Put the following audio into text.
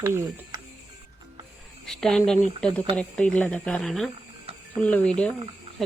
ಹುಯ್ಯುವುದು. ಸ್ಟ್ಯಾಂಡನ್ನು ಇಟ್ಟದ್ದು correct ಇಲ್ಲದ ಕಾರಣ full video.